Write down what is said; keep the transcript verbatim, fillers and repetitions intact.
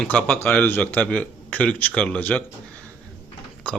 Kapak ayrılacak. Tabi körük çıkarılacak.